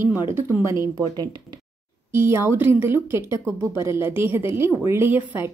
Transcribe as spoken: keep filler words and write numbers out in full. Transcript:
ಮಾಡೋದು ತುಂಬಾ ಇಂಪಾರ್ಟೆಂಟ್. ಈ ಯಾವುದರಿಂದಲೂ ಕೆಟ್ಟ ಕೊಬ್ಬು ಬರಲ್ಲ, ದೇಹದಲ್ಲಿ ಒಳ್ಳೆಯ ಫ್ಯಾಟ್.